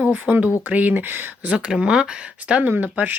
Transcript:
Фонду України, зокрема, станом на 1